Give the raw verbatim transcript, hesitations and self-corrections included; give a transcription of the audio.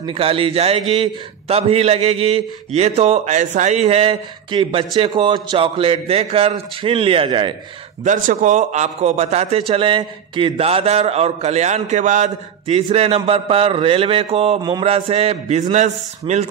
निकाली जाएगी तभी लगेगी। ये तो ऐसा ही है कि बच्चे को चॉकलेट देकर छीन लिया जाए। दर्शकों, आपको बताते चलें कि दादर और कल्याण के बाद तीसरे नंबर पर रेलवे को मुंब्रा से बिजनेस मिलता।